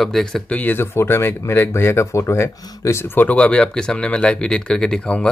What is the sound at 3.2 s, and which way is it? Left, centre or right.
Speech, centre.